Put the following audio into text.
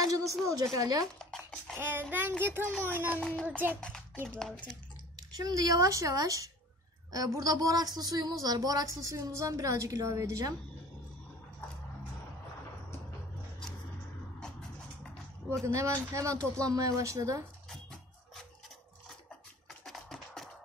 Sence nasıl olacak Alya? Bence tam oynanılacak gibi olacak. Şimdi yavaş yavaş burada borakslı suyumuz var. Borakslı suyumuzdan birazcık ilave edeceğim. Bakın hemen toplanmaya başladı.